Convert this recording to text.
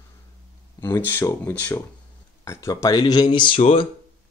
Muito show, muito show. Aqui o aparelho já iniciou.